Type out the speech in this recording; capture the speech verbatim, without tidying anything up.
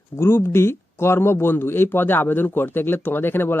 Group D কর্মবন্ধু এই পদে আবেদন করতে গেলে তোমাদের এখানে বলা।